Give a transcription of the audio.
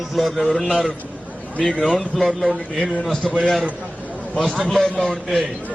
Floor లో ఎవరున్నారు, మీ ground floor లో ఉంటే ఏమేమి నష్టపోయారు, ఫస్ట్ ఫ్లోర్ లో ఉంటే.